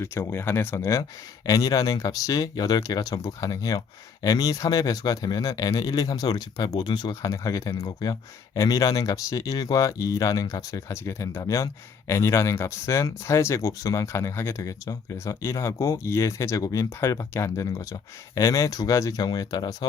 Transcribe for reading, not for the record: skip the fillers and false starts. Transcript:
경우에 한해서는 n이라는 값이 8개가 전부 가능해요. m이 3의 배수가 되면은 n은 1, 2, 3, 4, 5, 6, 7, 8 모든 수가 가능하게 되는 거고요. m이라는 값이 1과 2라는 값을 가지게 된다면 n이라는 값은 4의 제곱수만 가능하게 되겠죠. 그래서 1하고 2의 세제곱인 8밖에 안 되는 거죠. m의 두 가지 경우에 따라서.